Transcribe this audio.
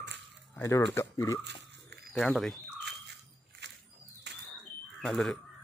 അതിന്റെ കൂടെ എടുക്കാം വീഡിയോ. വേണ്ടതേ നല്ലൊരു.